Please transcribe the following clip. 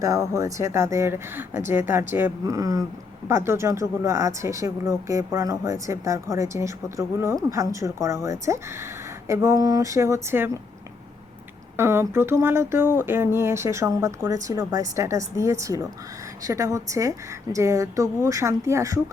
দেওয়া হয়েছে, তাদের যে তার যে বাদ্যযন্ত্রগুলো আছে সেগুলোকে পোড়ানো হয়েছে, তার ঘরের জিনিসপত্রগুলো ভাঙচুর করা হয়েছে। এবং সে হচ্ছে প্রথম আলোতেও এ নিয়ে সে সংবাদ করেছিল বা স্ট্যাটাস দিয়েছিল। সেটা হচ্ছে যে তবুও শান্তি আসুক।